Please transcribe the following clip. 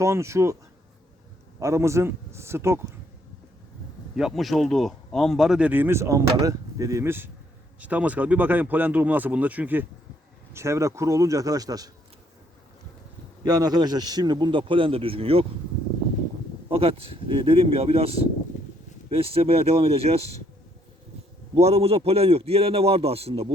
Son şu arımızın stok yapmış olduğu ambarı dediğimiz çıtamız kaldı. Bir bakayım polen durumu nasıl bunda. Çünkü çevre kuru olunca arkadaşlar. Yani arkadaşlar şimdi bunda polen de düzgün yok. Fakat dedim ya biraz beslemeye devam edeceğiz. Bu arımıza polen yok. Diğerlerine vardı aslında. Bu